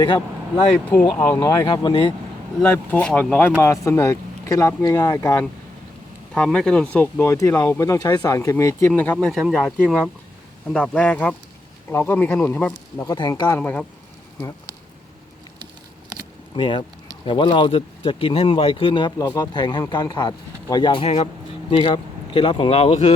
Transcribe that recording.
ครับไร่ภูอ่าวน้อยครับ วันนี้ไร่ภูอ่าวน้อยมาเสนอเคล็ดลับง่าย ๆ การ ทำให้ขนุนสุกโดยที่เราไม่ต้องใช้สารเคมีจิ้มนะครับ ไม่ใช้น้ำยาจิ้มครับ อันดับแรกครับ เราก็มีขนุนใช่ไหมเราก็แทงก้านลงไปครับ นี่ครับแต่ว่าเราจะกินให้มันไวขึ้นนะครับ เราก็แทงให้มันก้านขาดปล่อยยางแห้งครับนี่ครับเคล็ดลับของเราก็คือ